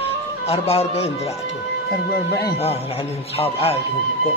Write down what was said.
44 دلعتهم. 44. يعني أصحاب عائلتهم.